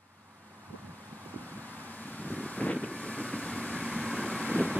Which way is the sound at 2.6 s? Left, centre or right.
Left.